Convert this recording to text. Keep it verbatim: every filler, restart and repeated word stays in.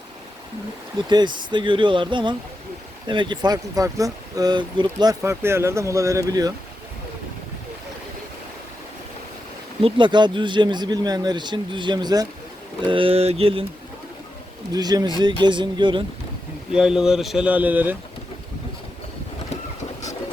Bu tesiste görüyorlardı ama demek ki farklı farklı e, gruplar farklı yerlerde mola verebiliyor. Mutlaka Düzce'mizi bilmeyenler için Düzce'mize e, gelin. Düzce'mizi gezin, görün. Yaylaları, şelaleleri.